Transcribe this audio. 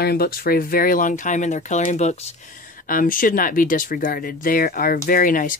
Books for a very long time, and their coloring books should not be disregarded. They are very nice.